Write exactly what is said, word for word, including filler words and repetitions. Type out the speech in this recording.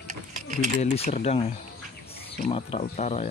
Di Deli Serdang ya, Sumatera Utara ya.